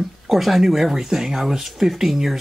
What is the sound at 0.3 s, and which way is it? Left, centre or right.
Speech, centre.